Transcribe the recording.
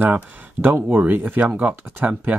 Now, don't worry if you haven't got a 10p.